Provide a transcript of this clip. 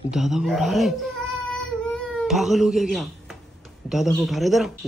दादा को उठा रहे, पागल हो गया क्या? दादा को उठा रहे इधर।